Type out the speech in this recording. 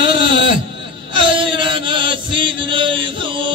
Ay nɛam a Sidna.